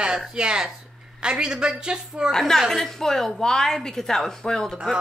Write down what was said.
Yes, yes. I'd read the book just for I'm not going to spoil why, because that would spoil the book.